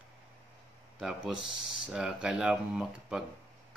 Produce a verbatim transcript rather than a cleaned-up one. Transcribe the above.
Tapos uh, kailangan mo makipag.